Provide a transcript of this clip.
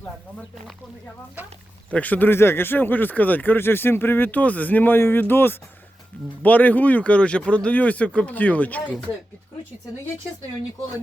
Номер телефону я вам дам. Так що, друзяки, що я вам хочу сказати? Коротше, всім привітос, знімаю відос, баригую, коротше, продаю ось цю коптілочку. Підкручується. Ну я чесно його ніколи.